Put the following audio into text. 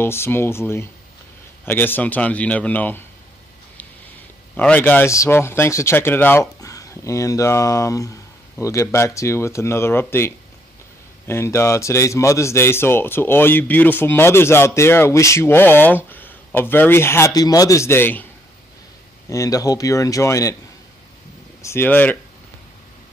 Smoothly. I guess sometimes you never know. All right, guys. Well, thanks for checking it out, and we'll get back to you with another update. And today's Mother's Day, so to all you beautiful mothers out there, I wish you all a very happy Mother's Day. And I hope you're enjoying it. See you later.